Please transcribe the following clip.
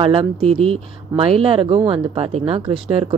பழம், திரி, மயிலரகும் வந்து பார்த்திங்கன்னா கிருஷ்ணருக்கு.